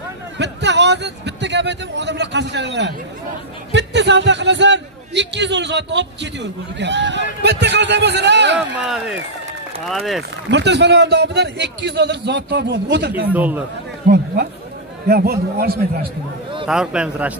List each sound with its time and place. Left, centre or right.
0.4 s a man's voice: right
8.5 s speech: centre
10.5 s a man's voice: right
13.3 s speech: centre
14.1 s a man's voice: right
16.6 s speech: centre